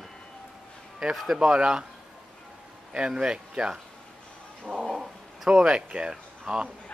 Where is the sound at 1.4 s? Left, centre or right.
Centre.